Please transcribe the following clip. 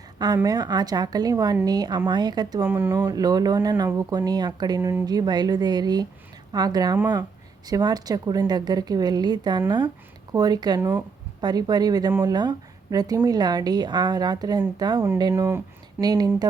ఆమె ఆ చాకలివాని అమాయకత్వమును లోలోన నవ్వుకొని అక్కడి నుండి బయలుదేరి ఆ గ్రామ శివార్చకుడి దగ్గరికి వెళ్ళి తన కోరికను పరిపరి విధముల బ్రతిమిలాడి ఆ రాత్రంతా ఉండెను. నేనింత.